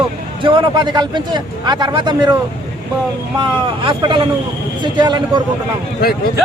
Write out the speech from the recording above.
జీవనోపాధి కల్పించి ఆ తర్వాత మీరు మా హాస్పిటల్ను సీజ్ చేయాలని కోరుకుంటున్నాము.